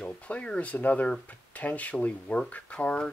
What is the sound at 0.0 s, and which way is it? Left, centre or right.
Speech, centre.